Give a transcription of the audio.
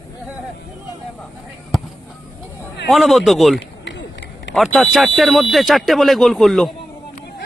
অনবদ্য গোল, অর্থাৎ চারটের মধ্যে চারটে বলে গোল করলো।